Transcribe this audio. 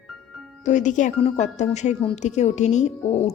তো এদিকে এখনও কর্তামশাই ঘুম থেকে ওঠেনি, ও।